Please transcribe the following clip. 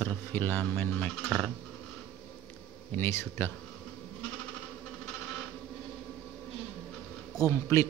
Filament maker ini sudah komplit.